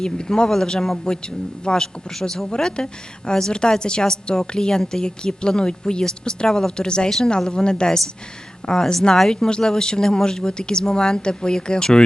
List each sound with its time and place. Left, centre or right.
0.0 s a woman's voice: centre